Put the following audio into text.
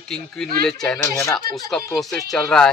King queen village channel है ना, उसका प्रोसेस चल रहा है।